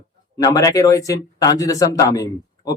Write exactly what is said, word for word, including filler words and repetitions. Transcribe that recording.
Number একে রয়েছেন তানজিদ হাসান তামিম।